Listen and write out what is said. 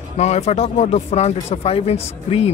Now if I talk about the front, it's a 5-inch screen.